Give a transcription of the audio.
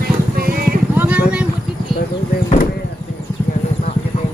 Oh, nganu nang mbok iki. Bakul tempe.